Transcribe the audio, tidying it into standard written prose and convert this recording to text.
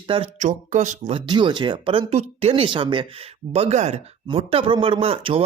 વિસ્તાર ચોક્કસ વધ્યો છે, પરંતુ તેની સામે બગાડ મોટા પ્રમાણમાં જોવા.